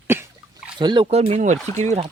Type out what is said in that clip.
चल लवकर, मेन वरची किरवी.